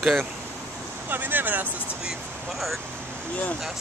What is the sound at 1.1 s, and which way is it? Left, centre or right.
Speech, right.